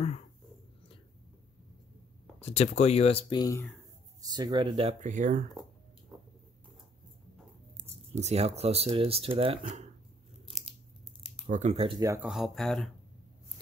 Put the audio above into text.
It's a typical USB cigarette adapter here. You can see how close it is to that, or compared to the alcohol pad.